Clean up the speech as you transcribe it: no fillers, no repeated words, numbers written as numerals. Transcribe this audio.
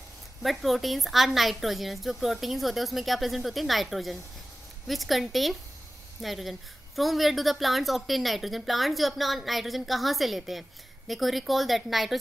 But proteins are nitrogenous. जो proteins होते हैं उसमें क्या प्रेजेंट होते हैं? Nitrogen, which contain nitrogen. From where do the plants obtain nitrogen? Plants जो अपना नाइट्रोजन कहाँ से लेते हैं? देखो, recall that nitrogen.